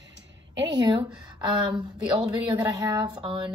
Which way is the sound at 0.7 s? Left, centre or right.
Centre.